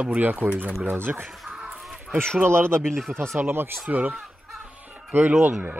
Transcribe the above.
Buraya koyacağım birazcık. Ve şuraları da birlikte tasarlamak istiyorum. Böyle olmuyor.